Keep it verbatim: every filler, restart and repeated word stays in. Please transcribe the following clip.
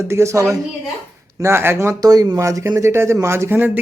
দিকে সবাই না, একমাত্র ওই মাঝখানে যেটা আছে, মাঝখানের দিকে।